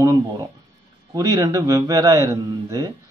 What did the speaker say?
3ன்னு போகிறோம். குறி ரெண்டும் வெவ்வேறாக இருந்து.